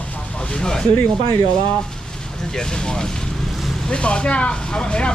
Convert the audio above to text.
司令，我帮你留了哦。你大只啊，下。